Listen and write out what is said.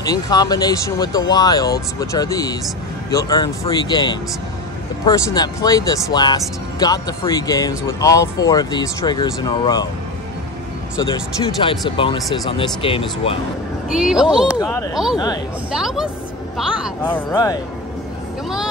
In combination with the wilds, which are these, you'll earn free games. The person that played this last got the free games with all four of these triggers in a row. So there's two types of bonuses on this game as well. Oh, got it. Oh, nice. That was fast. All right. Come on.